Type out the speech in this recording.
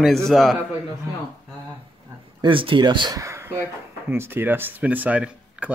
Is This one has like no smell. This is Tito's. Quick. It's Tito's. It's been decided.